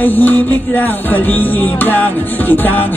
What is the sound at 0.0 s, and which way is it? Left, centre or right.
Music, left.